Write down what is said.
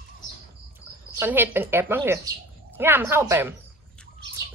เพิ่นเฮ็ดเป็นแอปมั้งเหรอ ยามเฮาไป